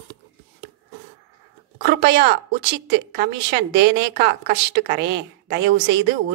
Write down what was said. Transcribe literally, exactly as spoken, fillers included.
கிருபயா உச்சித் commission தேனே கா gushed Karen. தயவு செய்து.